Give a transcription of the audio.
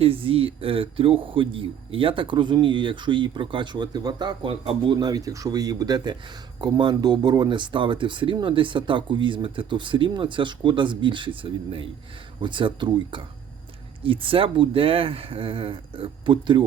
Трьох ходів. І я так розумію, якщо її прокачувати в атаку, або навіть якщо ви її будете команду оборони ставити, все рівно десь атаку візьмете, то все рівно ця шкода збільшиться від неї, оця труйка. І це буде по трьох.